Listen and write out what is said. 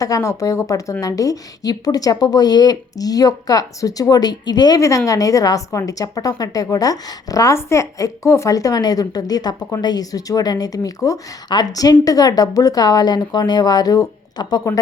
ఎంతగానో ఉపయోగపడుతుందండి. ఇప్పుడు చెప్పబోయే ఈ యొక్క స్విచ్ బోర్డు ఇదే విధంగా అనేది రాసుకోండి. చెప్పటం కంటే కూడా రాస్తే ఎక్కువ ఫలితం అనేది ఉంటుంది. తప్పకుండా ఈ స్విచ్ బోర్డు అనేది మీకు అర్జెంటుగా డబ్బులు కావాలి అనుకునేవారు తప్పకుండా.